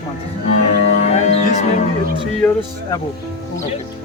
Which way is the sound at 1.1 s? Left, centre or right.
Left.